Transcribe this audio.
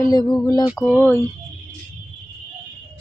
লেবুগুলা কই?